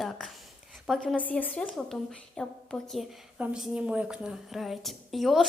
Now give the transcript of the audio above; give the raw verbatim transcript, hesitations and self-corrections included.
Так. Поки у нас є світло, то я поки вам зніму, як вона грає. Йош.